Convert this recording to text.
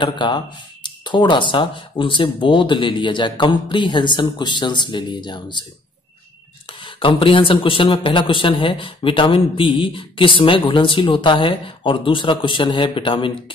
का थोड़ा सा उनसे बोध ले लिया जाए, कंप्रीहेंशन क्वेश्चंस ले लिए जाए उनसे। कंप्रीहेंशन क्वेश्चन में पहला क्वेश्चन है विटामिन बी किस में घुलनशील होता है, और दूसरा क्वेश्चन है विटामिन।